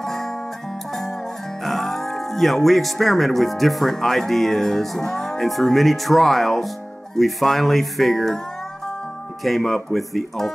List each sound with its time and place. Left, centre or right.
0.0 s music: centre
1.6 s speech: centre
9.4 s speech: centre